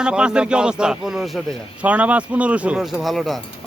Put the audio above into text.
পাঁচের কি অবস্থা? 1500 টাকা। স্বর্ণা পাঁচ 1500। 1500 ভালোটা।